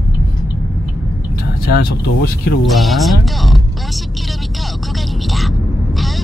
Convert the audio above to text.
자, 제한속도 50km 구간. 50km 구간입니다. 다음.